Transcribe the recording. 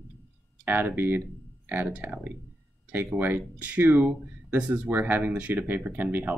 Add a bead, add a tally. Take away 2. This is where having the sheet of paper can be helpful.